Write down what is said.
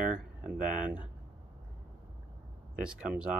And then this comes off.